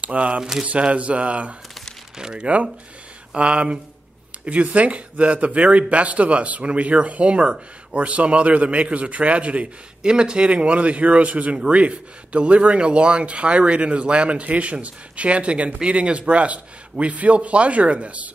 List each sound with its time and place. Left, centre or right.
0.0 s speech: right
0.4 s a sound: centre
0.7 s speech: right
2.1 s speech: centre
2.4 s speech: right